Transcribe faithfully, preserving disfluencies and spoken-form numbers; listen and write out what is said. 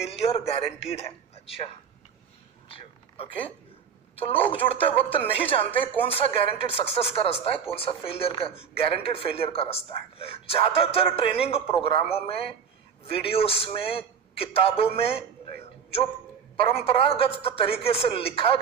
Failure guaranteed है। अच्छा। Okay, तो लोग जुड़ते वक्त नहीं जानते कौन सा गारंटीड सक्सेस का रास्ता है, कौन सा फेलियर का, गारंटीड फेलियर का रास्ता है। ज्यादातर ट्रेनिंग प्रोग्रामों में, वीडियोस में, किताबों में जो परंपरागत तरीके से लिखा।